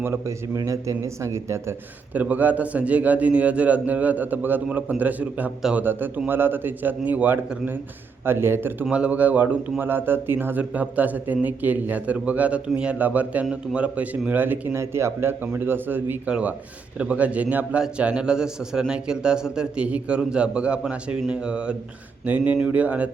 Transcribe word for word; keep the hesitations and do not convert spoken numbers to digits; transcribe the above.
तुम्हाला पैसे मिळण्यास त्यांनी सांगितले. आता तर बघा, आता संजय गांधी निराधार अंतर्गत आता बघा तुम्हाला पंधराशे रुपये हप्ता होता, तर तुम्हाला आता त्याच्यातनी वाढ करण्यात आली आहे. तर तुम्हाला बघा वाढून तुम्हाला आता तीन हजार रुपये हप्ता असं त्यांनी केलेले आहे. तर बघा, आता तुम्ही या लाभार्थ्यांना तुम्हाला पैसे मिळाले की नाही ते आपल्या कमेंट बॉक्सत बी कळवा. तर बघा, ज्यांनी आपला चॅनलला जर सबस्क्राईब नाही केलं असेल तर तेही करून जा. बघा, आपण अशा नवीन नवीन व्हिडिओ आणत.